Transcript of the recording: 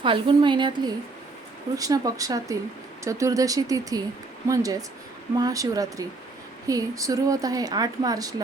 फाल्गुन महिन्यातली कृष्ण पक्षातील चतुर्दशी तिथी म्हणजेच महाशिवरात्री ही सुरू होत आहे 8 मार्चला.